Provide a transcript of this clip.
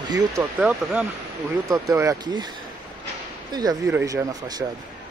Hilton Hotel, tá vendo? O Hilton Hotel é aqui. Vocês já viram aí já na fachada.